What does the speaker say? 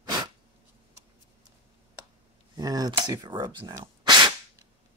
And let's see if it rubs now.